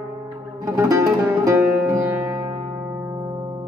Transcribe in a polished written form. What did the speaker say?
(no speech)